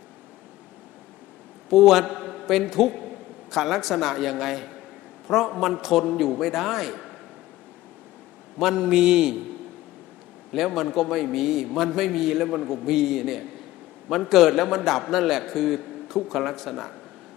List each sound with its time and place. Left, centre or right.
1.7 s a man's voice: centre
8.5 s a man's voice: centre
8.8 s a man's voice: centre
10.5 s a man's voice: centre